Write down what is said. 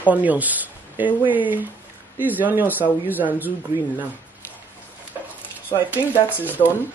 Onions. Away. This is the onions I will use and do green now. So I think that is done.